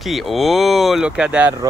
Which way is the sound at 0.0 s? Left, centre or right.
Centre.